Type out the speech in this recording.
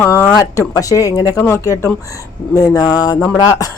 മാറ്റും. പക്ഷേ എങ്ങനെയൊക്കെ നോക്കിയിട്ടും പിന്നെ നമ്മുടെ